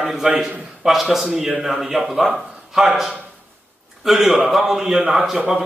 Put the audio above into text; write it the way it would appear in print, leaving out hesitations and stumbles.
Gayr. Başkasının yerine hani yapılan hac. Ölüyor adam, onun yerine hac yapabilir.